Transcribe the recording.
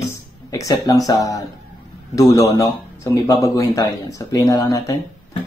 Except lang sa dulo, no? So may babaguhin tayo yan. So play na lang natin.